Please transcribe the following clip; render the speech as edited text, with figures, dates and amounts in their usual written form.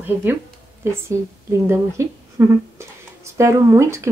Review desse lindão aqui. Espero muito que